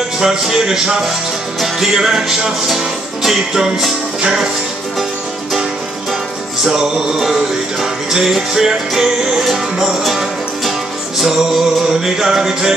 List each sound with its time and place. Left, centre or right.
0.2 s music: centre
2.0 s music: centre
6.6 s music: centre